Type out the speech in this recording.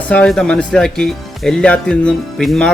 അസാധ്യത മനസ്സിലാക്കി എല്ലാത്തിൽ നിന്നും.